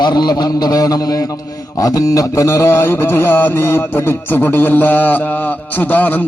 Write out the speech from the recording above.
Parliament വേണം. അതിന് പിണറായി വിജയ നീ പിടിച്ചുകൊടിയല്ല. അച്യുതാനന്ദ.